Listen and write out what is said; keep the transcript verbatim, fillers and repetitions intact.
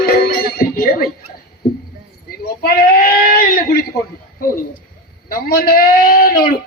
ಏನಯ್ಯ? ನೀನು ಒಬ್ಬನೇ ಇಲ್ಲಿ ಕುಳಿತುಕೊಂಡು ಹೌದು. ನಮ್ಮನ್ನೇ ನೋಡು.